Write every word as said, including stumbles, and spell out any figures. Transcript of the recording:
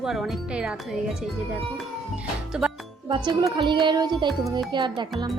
আর অনেকটাই রাত হয়ে গেছে, এই যে দেখো। তো বাচ্চাগুলো খালি গায়ে রয়েছে, তাই তোমাদেরকে আর দেখালাম না।